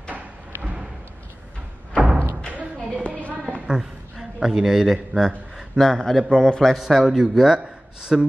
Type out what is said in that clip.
Terus ngeditnya di mana? Ah, gini aja deh. Nah, ada promo flash sale juga.